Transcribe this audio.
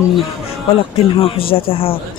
ولقنها حجتها.